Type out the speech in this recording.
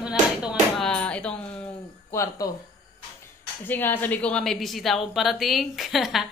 Muna itong kwarto. Kasi nga sabi ko nga may bisita akong parating.